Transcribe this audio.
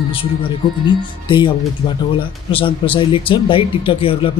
हुन सुरु गरेको पनि त्यही अभिव्यक्तिबाट होला। प्रशान्त प्रसाई लेख्छन्, दाई टिकटकीहरूलाई।